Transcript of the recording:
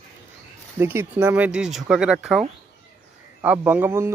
देखिए इतना मैं डिश झुका के रखा हूँ। आप बंगबंधु।